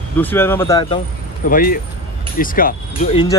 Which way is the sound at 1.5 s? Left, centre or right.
Left.